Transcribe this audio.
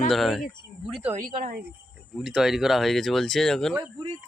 সুন্দর হয়। বুড়ি তৈরি করা হয়ে গেছে। বুড়ি তৈরি করা হয়ে গেছে বলছে যখন। ওই বুড়ি।